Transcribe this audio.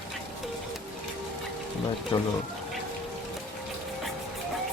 চলো।